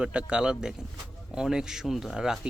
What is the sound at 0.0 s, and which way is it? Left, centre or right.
Speech, centre.